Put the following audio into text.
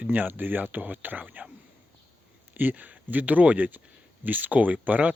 Дня 9 травня і відродять військовий парад.